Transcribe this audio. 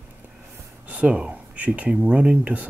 So she came running to